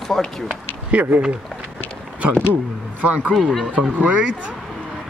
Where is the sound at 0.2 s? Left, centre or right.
Centre.